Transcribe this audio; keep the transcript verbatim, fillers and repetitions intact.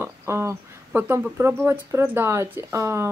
а, потом попробовать продать.